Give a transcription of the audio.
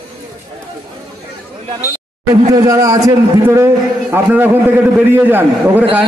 ভিতরে যারা আছেন ভিতরে, আপনারা ওখান থেকে একটু বেরিয়ে যান, ওখানে।